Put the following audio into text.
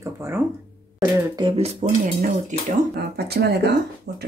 போகிறோம். ஒரு table spoon எண்ணெய் ஊற்றிட்டோம். பச்சை மிளகாய் போட்டு.